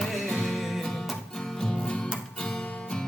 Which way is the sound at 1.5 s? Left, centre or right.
Centre.